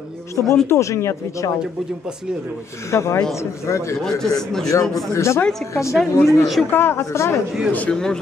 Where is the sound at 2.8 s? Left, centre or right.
Left.